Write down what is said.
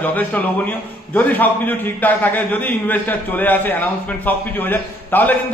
যথেষ্ট লোভনীয়। যদি সবকিছু ঠিকঠাক থাকে, যদি ইনভেস্টার চলে আসে, অ্যানাউন্সমেন্ট সবকিছু হয়ে যায়, তাহলে কিন্তু।